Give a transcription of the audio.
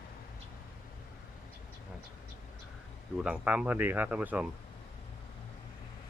อยู่หลังปั๊มพอดีครับท่านผู้ชม